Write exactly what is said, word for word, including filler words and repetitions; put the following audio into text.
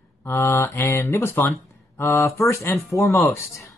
Uh, and it was fun. Uh, first and foremost,